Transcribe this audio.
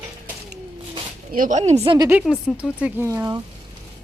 Ya annem sen bebek misin Tuğtekin ya?